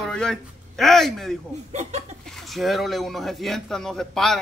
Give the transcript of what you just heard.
Pero yo, ¡ey! Me dijo. Chero, uno se sienta, no se para.